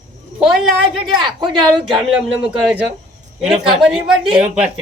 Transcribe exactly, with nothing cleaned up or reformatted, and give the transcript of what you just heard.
Phone લાવે છે તે આખો દાડો ગામ લમ લમ કરે છે, એને ખબર નહીં પડતી. એનો.